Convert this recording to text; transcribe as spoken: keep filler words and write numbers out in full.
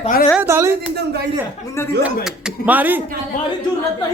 તારે હે તાલી મારી મારી જુર્રત.